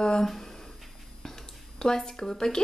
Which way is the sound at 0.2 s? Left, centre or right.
Centre.